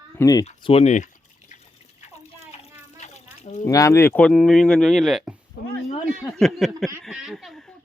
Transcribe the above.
นี่สวนนี่ ของยายงามมากเลยนะ งามดิคนไม่มีเงินอย่างนี้แหละ คนไม่มีเงิน มหาศาลเจ้าพูด